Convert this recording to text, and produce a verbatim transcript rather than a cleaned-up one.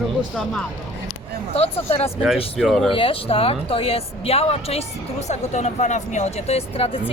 To, co teraz będziesz Ja już biorę. Spróbujesz, tak, to jest biała część cytrusa gotowana w miodzie. To jest tradycyjna.